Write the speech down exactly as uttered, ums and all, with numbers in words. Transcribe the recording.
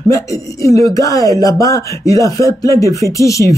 Mais le gars est là-bas, il a fait plein de fétiches, il